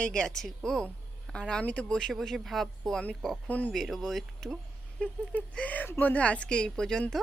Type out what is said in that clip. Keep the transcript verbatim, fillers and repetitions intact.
গেছে গো। আর আমি তো বসে বসে ভাববো আমি কখন বেরোবো একটু। বন্ধু, আজকে এই পর্যন্ত।